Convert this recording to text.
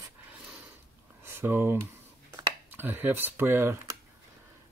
So I have spare.